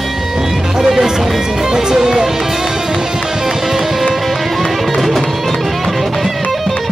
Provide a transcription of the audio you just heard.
Hadi gençler, başarılar.